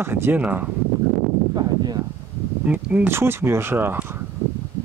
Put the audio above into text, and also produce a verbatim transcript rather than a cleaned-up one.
很近呢。这还近啊？你你出去不就是啊？